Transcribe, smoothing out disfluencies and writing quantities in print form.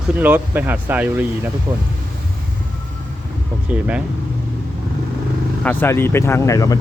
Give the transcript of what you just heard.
ขึ้นรถไปหาดทรายรีนะทุกคน โอเคไหม หาดทรายรีไปทางไหนเรามา